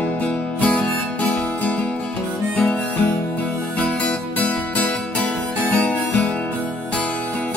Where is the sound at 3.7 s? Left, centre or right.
Left.